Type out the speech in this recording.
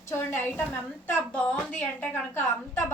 చూడండి, ఐటమ్ ఎంత బాగుంది అంటే కనుక అంత.